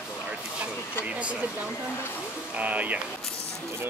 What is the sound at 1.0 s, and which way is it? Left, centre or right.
Speech, centre.